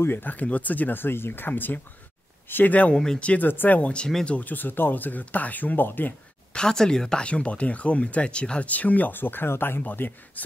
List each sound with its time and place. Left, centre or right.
0.0 s speech: left
2.9 s speech: centre
3.4 s speech: left; by 4.4 s centre
4.4 s speech: left
6.5 s speech: centre; by 10.4 s left